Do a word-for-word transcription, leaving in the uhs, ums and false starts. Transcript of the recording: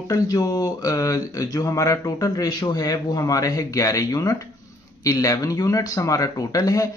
Total जो जो हमारा टोटल रेशो है वो हमारे है ग्यारह unit, eleven units हमारा टोटल है।